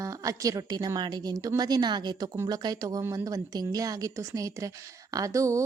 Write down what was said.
ಅಕ್ಕಿ ರೊಟ್ಟಿನ ಮಾಡಿದ್ದೀನಿ. ತುಂಬ ದಿನ ಆಗಿತ್ತು, ಕುಂಬಳಕಾಯಿ ತೊಗೊಂಬಂದು ಒಂದು ತಿಂಗಳೇ ಆಗಿತ್ತು ಸ್ನೇಹಿತರೆ. ಅದು.